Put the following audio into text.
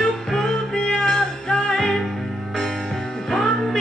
You pulled me out of time. You hung me.